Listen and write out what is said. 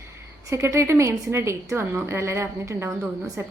Secretariat മെയിൻസിന്റെ date വന്നു. എല്ലാവരും അറിഞ്ഞിട്ടുണ്ടാവും തോന്നുന്നു.